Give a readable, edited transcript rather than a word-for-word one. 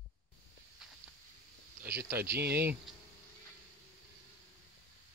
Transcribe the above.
Tá agitadinho, hein?